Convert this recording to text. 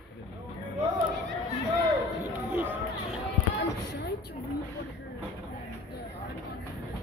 I'm trying to read what her.